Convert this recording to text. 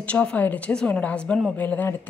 சுவிட்ச் ஆஃப் ஆகிடுச்சு. ஸோ என்னோடய ஹஸ்பண்ட் மொபைலில் தான் எடுத்தேன்.